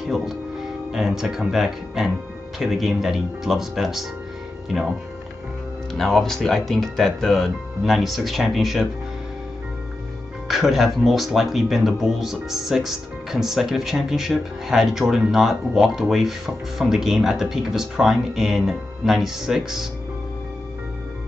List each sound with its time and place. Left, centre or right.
0.1 s speech: centre
5.9 s speech: centre
10.5 s speech: centre